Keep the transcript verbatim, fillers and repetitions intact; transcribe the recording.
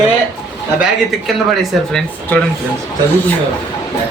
నా బ్యాగ్ అయితే కింద పడేసారు ఫ్రెండ్స్. చూడండి ఫ్రెండ్స్, చదువుకునేవారు.